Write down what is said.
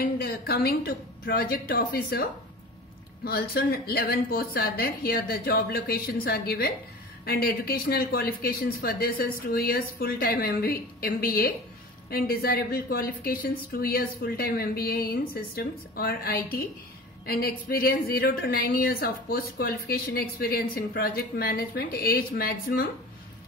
And coming to project officer, also 11 posts are there. Here the job locations are given, and educational qualifications for this is 2 years full-time MBA, and desirable qualifications 2 years full-time MBA in systems or IT, and experience 0 to 9 years of post-qualification experience in project management, age maximum